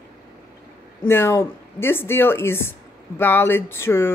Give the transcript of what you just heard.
Now, this deal is valid through